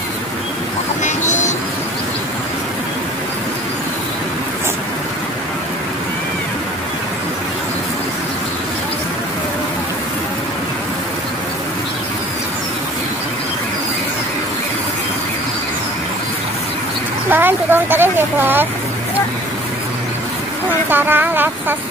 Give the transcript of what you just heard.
Kemangi. Mohon dukung terus ya guys, dengan cara like,